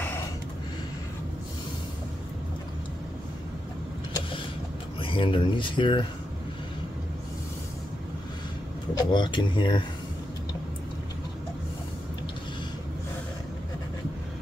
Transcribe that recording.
Put my hand underneath here. Put a block in here.